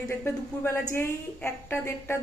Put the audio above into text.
দেখবে দুপুরবেলা যেই 1টা 1:30।